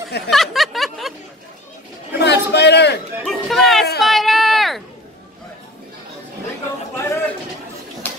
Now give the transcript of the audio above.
Come on, Spider! Come on, Spider! There you go, Spider!